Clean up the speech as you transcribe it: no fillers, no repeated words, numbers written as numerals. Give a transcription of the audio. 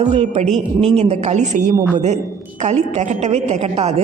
அளவுகள் படி நீங்கள் இந்த களி செய்யும் போது களி திகட்டவே திகட்டாது.